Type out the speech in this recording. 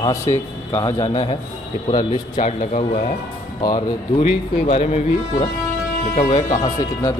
कहाँ से कहाँ जाना है, ये पूरा लिस्ट चार्ट लगा हुआ है और दूरी के बारे में भी पूरा लिखा हुआ है, कहाँ से कितना।